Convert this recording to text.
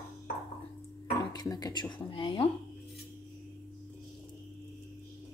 كما كتشوفوا معايا.